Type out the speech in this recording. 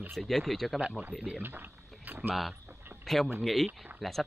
Mình sẽ giới thiệu cho các bạn một địa điểm mà theo mình nghĩ là sắp.